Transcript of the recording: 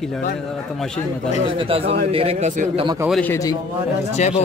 دلته تاسو ډایرکټ تاسو دمه کولی شئ جی. چای به.